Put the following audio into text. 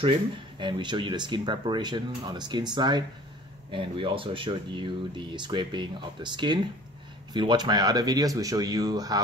Trim, and we show you the skin preparation on the skin side, and we also showed you the scraping of the skin. If you watch my other videos, we'll show you how